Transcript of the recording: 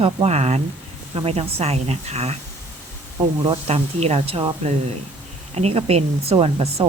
ชอบหวานก็ไม่ต้องใส่นะคะ ปรุงรสตามที่เราชอบเลย อันนี้ก็เป็นส่วนผส